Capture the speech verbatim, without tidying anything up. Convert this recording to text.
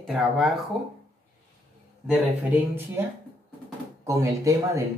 Trabajo de referencia con el tema del